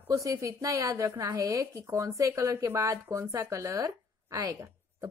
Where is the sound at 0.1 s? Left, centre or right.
Right.